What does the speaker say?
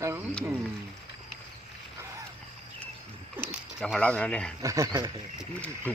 จะหัวเราะนะเนี่ย